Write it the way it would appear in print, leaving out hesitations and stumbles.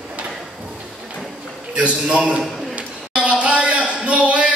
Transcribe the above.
Y a su nombre. La batalla no es.